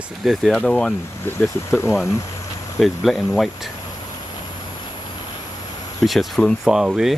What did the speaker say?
There's the other one, there's the third one, that is black and white, which has flown far away.